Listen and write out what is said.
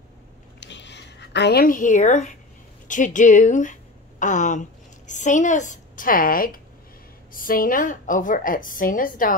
I am here to do Cena's tag. Cena over at Cena's